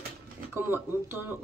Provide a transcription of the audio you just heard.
Es como un tono.